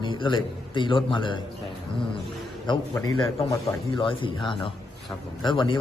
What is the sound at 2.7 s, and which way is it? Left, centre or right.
A man's voice, centre.